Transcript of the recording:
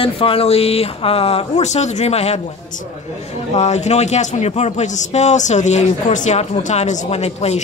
And finally, Or So the Dream I Had Went. You can only cast when your opponent plays a spell, so of course the optimal time is when they play